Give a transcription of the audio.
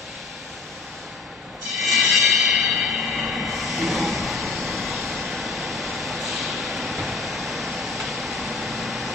(no speech)